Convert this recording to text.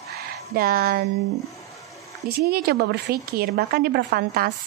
Dan di sini dia coba berpikir, bahkan dia berfantasi.